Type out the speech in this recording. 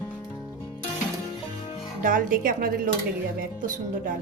ডাল দেখে আপনাদের লোভ লেগে যাবে, এত সুন্দর ডাল।